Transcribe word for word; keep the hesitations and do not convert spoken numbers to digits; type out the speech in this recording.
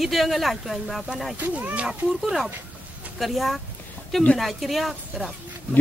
Deŋ la chwany ba pana chu na pur ku rap. Kriak. Ti mena chi riak rap.